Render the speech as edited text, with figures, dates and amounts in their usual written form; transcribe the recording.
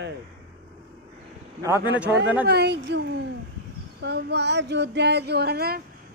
आप इन्हें छोड़ देना। वहीं क्यों अयोध्या जो है ना।